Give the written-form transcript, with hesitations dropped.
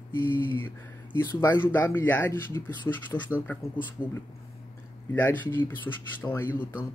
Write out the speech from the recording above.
E isso vai ajudar milhares de pessoas que estão estudando para concurso público. Milhares de pessoas que estão aí lutando.